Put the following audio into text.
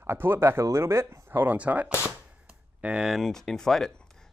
I pull it back a little bit, hold on tight, and inflate it.